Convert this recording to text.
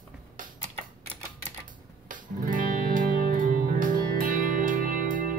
(no speech)